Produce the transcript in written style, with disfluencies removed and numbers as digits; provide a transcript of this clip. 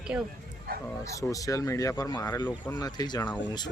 કેવું? Social media પર મારે લોકોને નથી જણાવવું.